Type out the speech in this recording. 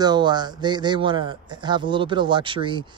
So they want to have a little bit of luxury.